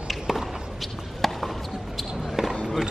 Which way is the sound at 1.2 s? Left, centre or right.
Centre.